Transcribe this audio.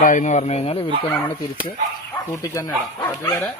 എന്ന് പറഞ്ഞു കഴിഞ്ഞാൽ ഇവർക്ക് നമ്മൾ തിരിച്ച് കൂട്ടിക്ക് തന്നെ ഇടാം. അതുവരെ.